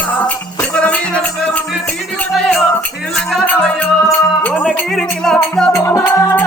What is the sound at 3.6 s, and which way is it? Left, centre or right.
Music, centre.